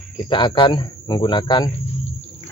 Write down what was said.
Kita akan menggunakan.